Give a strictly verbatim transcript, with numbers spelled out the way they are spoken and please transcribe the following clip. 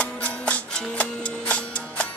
King.